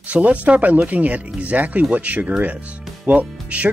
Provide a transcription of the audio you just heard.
So let's start by looking at exactly what sugar is. Well, sugar